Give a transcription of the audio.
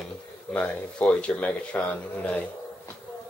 My Voyager Megatron when I